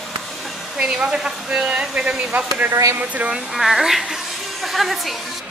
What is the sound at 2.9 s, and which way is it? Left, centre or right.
Speech, right.